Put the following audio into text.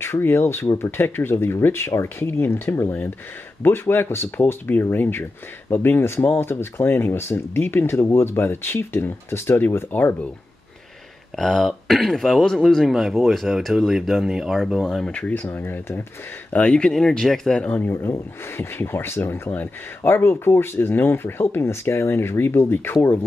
Tree elves who were protectors of the rich Arcadian timberland. Bushwhack was supposed to be a ranger, but being the smallest of his clan, he was sent deep into the woods by the chieftain to study with Arbo. If I wasn't losing my voice, I would totally have done the Arbo I'm a Tree song right there. You can interject that on your own if you are so inclined. Arbo, of course, is known for helping the Skylanders rebuild the core of